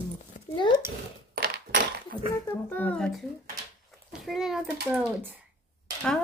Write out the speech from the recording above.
Look. It's not a boat. It's really not a boat.